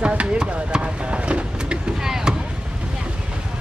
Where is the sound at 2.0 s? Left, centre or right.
Centre.